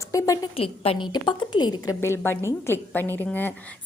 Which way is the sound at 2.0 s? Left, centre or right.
Left.